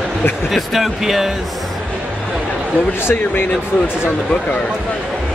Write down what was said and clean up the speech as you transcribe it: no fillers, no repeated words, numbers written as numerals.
Dystopias. What would you say your main influences on the book are?